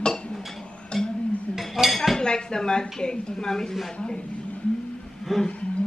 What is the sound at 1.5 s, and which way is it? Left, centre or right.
Dishes, centre.